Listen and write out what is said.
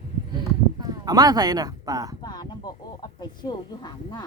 เอามาใส่น่ะป่า ป่านั่นบ่โอเอาไปเชื่ออยู่หางหน้า